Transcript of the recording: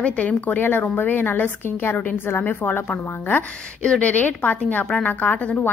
தெரியும், கொரியாவில் ரொம்பவே நல்ல skin care routines எல்லாமே ஃபாலோ பண்ணுவாங்க. இதோட ரேட் பார்த்தீங்க அப்படின்னா நான் காட்டுறது வந்து.